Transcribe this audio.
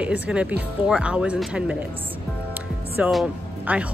Is gonna be 4 hours and 10 minutes. So I